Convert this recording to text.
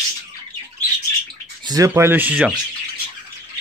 Size paylaşacağım.